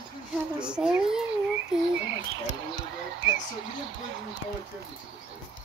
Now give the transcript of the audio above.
I have a Sailor Rupee. Yeah, so you didn't bring any productivity to the table.